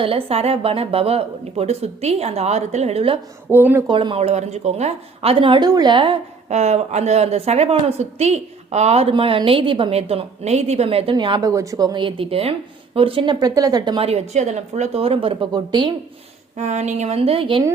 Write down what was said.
அதில் சரவண பவ போட்டு சுற்றி அந்த ஆறுத்தில் நடுவில் ஓம்னு கோலம் மாவில் வரைஞ்சிக்கோங்க. அது நடுவில் அந்த அந்த சரவணம் சுற்றி 6 நெய் தீபம் ஏற்றணும். நெய் தீபம் ஏற்றணும், ஞாபகம் வச்சுக்கோங்க. ஏற்றிட்டு ஒரு சின்ன பித்தளை தட்டு மாதிரி வச்சு அதில் ஃபுல்லாக துவரம் பருப்பை கொட்டி நீங்கள் வந்து என்ன